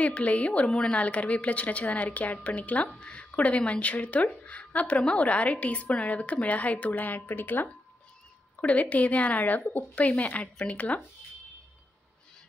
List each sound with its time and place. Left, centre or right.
0.0 s a woman's voice: left
0.7 s speech: centre
0.9 s a woman's voice: left
6.9 s a woman's voice: left
8.5 s a woman's voice: left